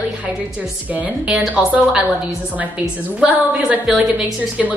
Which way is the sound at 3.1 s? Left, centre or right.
Centre.